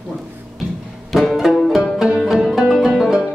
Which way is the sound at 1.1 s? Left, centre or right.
Centre.